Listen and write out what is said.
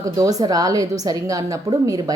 దోశ రాలేదు సరిగ్గా అన్నప్పుడు మీరు.